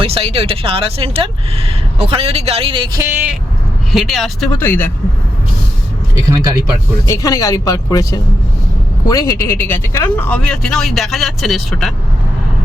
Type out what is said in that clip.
ওই সাইডে ওইটা সাহারা সেন্টার, ওখানে যদি গাড়ি রেখে হেঁটে আসতে হতো, এই দেখো এখানে গাড়ি পার্ক করেছে, এখানে গাড়ি পার্ক করেছে, করে হেঁটে হেঁটে গেছে, কারণ অবভিয়াসলি না ওই দেখা যাচ্ছে নেস্টোটা।